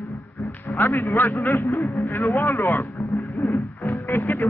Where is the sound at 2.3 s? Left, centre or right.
Left.